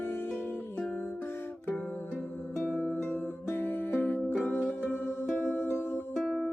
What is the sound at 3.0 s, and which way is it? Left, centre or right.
Music, left.